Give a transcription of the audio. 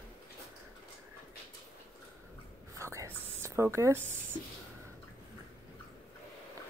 Focus, focus.